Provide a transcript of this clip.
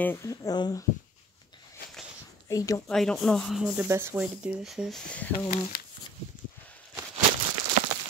I don't know how the best way to do this is.